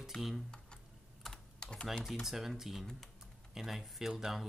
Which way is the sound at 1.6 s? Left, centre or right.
Centre.